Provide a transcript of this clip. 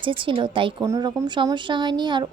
ছিল, তাই কোনো রকম সমস্যা হয়নি। আর।